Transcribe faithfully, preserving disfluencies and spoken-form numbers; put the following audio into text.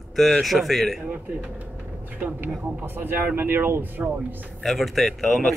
Te shoferi. E vërtet. Shkon të me kon pasagjer me një Rolls Royce. E vërtet, edhe me.